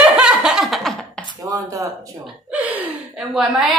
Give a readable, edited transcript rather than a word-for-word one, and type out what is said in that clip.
You want that show? And boy, my